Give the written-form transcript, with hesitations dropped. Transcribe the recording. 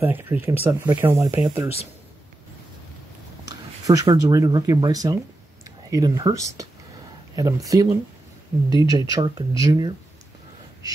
Factory team set for the Carolina Panthers. First card's a rated rookie Bryce Young, Hayden Hurst, Adam Thielen, DJ Chark Jr.,